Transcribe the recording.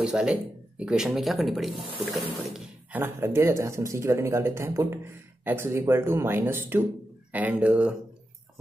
इस वाले इक्वेशन में क्या करनी पड़ेगी, पुट करनी पड़ेगी, है ना। रख दिया जाता है, हम सी की वैल्यू निकाल लेते हैं। Put x is equal to -2 and।